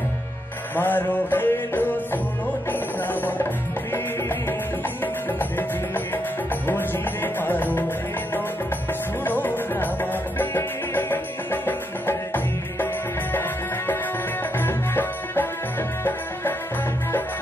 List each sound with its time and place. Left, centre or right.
0.7 s music: left
5.0 s music: left
7.3 s music: left
9.2 s music: left
14.6 s music: left